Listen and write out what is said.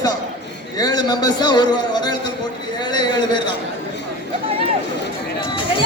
தான். 7 மெம்பர்ஸ் தான். ஒரு வடகழுத்தல் போட்டி 7 பேர் தான்.